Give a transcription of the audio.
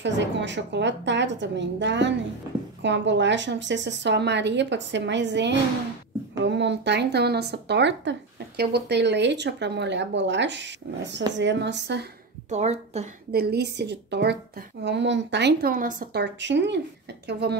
Fazer com achocolatado também dá, né? Com a bolacha não precisa ser só a Maria, pode ser maisena. Vamos montar então a nossa torta. Aqui eu botei leite, ó, pra molhar a bolacha. Nós fazer a nossa torta, delícia de torta. Vamos montar então a nossa tortinha. Aqui eu vou